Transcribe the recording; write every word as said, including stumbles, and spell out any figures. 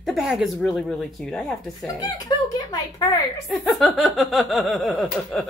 The bag is really, really cute, I have to say. I'm gonna go get my purse.